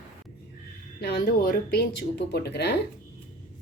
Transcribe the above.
நான் வந்து ஒரு பிஞ்ச் உப்பு போட்டுக்கிறேன்.